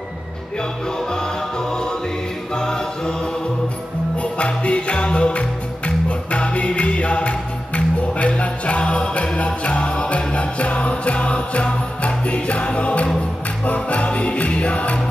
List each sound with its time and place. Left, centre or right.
2.5 s music: centre
4.2 s music: left